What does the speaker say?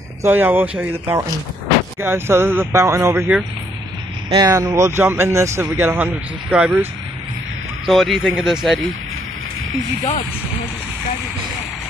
So yeah, we'll show you the fountain. Guys, so this is the fountain over here. And we'll jump in this if we get 100 subscribers. So what do you think of this, Eddie? Easy dubs, 100 subscribers.